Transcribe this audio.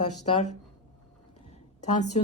Arkadaşlar, tansiyon.